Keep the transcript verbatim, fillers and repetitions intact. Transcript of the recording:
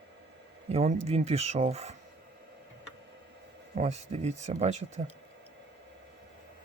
І он, він пішов. Ось, дивіться, бачите?